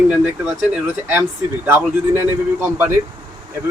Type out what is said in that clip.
দেখতে পাচ্ছেন, এটা হচ্ছে এমসিবি ডাবল যদি নেন এবিবি কোম্পানির।